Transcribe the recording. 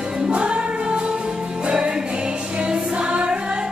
Tomorrow, where nations are.